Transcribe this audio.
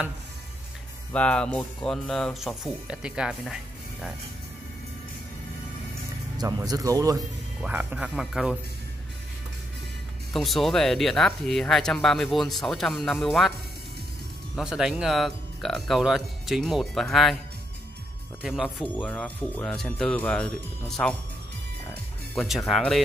Và một con sọt phụ STK bên này. Đấy. Dòng rất gấu luôn của hãng Harman Kardon. Thông số về điện áp thì 230V 650W. Nó sẽ đánh cả cầu loa chính 1 và 2 và thêm loa phụ là center và nó sau. Đấy. Còn trở kháng ở đây.